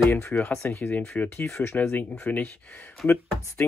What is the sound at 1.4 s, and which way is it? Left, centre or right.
Speech, left.